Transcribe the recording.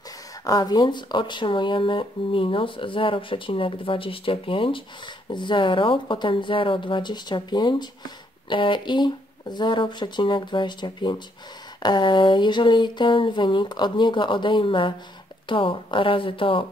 A więc otrzymujemy minus 0,25, 0, potem 0,25 i 0,25. Jeżeli ten wynik od niego odejmę to razy to.